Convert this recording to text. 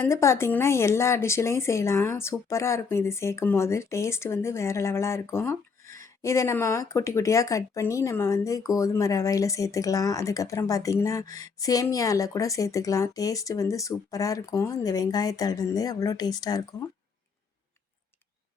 வந்து பார்த்திங்கன்னா எல்லா டிஷ்ஷுலையும் செய்யலாம். சூப்பராக இருக்கும். இது சேர்க்கும் போது டேஸ்ட்டு வந்து வேறு லெவலாக இருக்கும். இதை நம்ம குட்டி குட்டியாக கட் பண்ணி நம்ம வந்து கோதுமை ரவையில் சேர்த்துக்கலாம். அதுக்கப்புறம் பார்த்திங்கன்னா சேமியாவில் கூட சேர்த்துக்கலாம். டேஸ்ட்டு வந்து சூப்பராக இருக்கும். இந்த வெங்காயத்தாள் வந்து அவ்வளோ டேஸ்ட்டாக இருக்கும்.